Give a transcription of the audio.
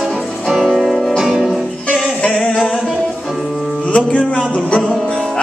Yeah, looking around the room.